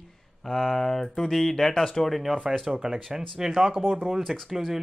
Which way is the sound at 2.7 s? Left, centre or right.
Centre.